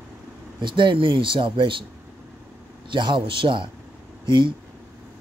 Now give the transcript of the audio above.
His name means salvation. Jehovah Shai. He